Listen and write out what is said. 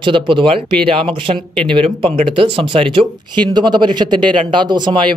Achyuta Poduval, P Ramakrishnan എന്നിവരും പങ്കെടുത്ത് സംസാരിച്ചു. ഹിന്ദുമത പരിഷത്തിന്റെ രണ്ടാം ദിവസമായ